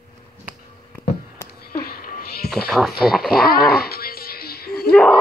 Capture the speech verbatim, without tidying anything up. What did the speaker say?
Get close to the camera. No!